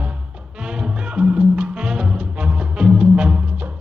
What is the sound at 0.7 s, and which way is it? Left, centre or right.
Music, right.